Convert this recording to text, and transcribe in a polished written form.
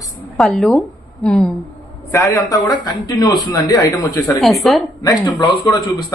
పళ్ళు. శారీ అంతా కూడా కంటిన్యూ వస్తుందండి ఐటమ్ వచ్చేసరికి. Yes, sir. Next blouse కూడా చూపిస్తాను.